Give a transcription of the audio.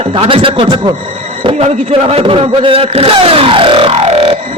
তাড়াতাড়ি চেক কর, চেক কর। কিভাবে কি চলাফেরা করো বোঝা যাচ্ছে না।